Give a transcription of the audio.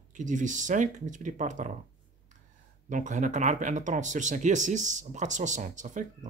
Qui divise 5 multiplié par 3. Donc هنا كنعرف بان 30 sur 5 هي 6، بقات 60، صافي.